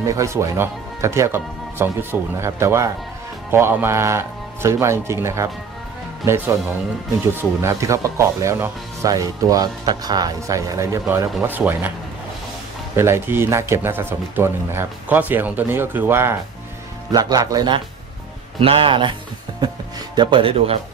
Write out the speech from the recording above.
ไม่ค่อยสวยเนาะถ้าเทียบกับ 2.0 นะครับ แต่ว่าพอเอามาซื้อมาจริงๆนะครับ ในส่วนของ 1.0 นะครับ ที่เขาประกอบแล้วเนาะใส่ตัวตะข่ายใส่อะไรเรียบร้อยแล้วผมว่าสวยนะ เป็นอะไรที่น่าเก็บน่าสะสมอีกตัวหนึ่งนะครับ ข้อเสียของตัวนี้ก็คือว่าหลักๆเลยนะ หน้านะ เดี๋ยวเปิดให้ดูครับ